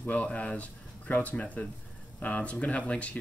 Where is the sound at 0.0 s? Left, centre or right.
Left.